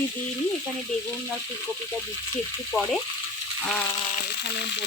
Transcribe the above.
দিইনি, এখানে বেগুন আর ফুলকপিটা দিচ্ছি একটু পরে। আর এখানে।